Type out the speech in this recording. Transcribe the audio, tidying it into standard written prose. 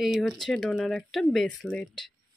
এই হচ্ছে ডোনার একটা ব্রেসলেট।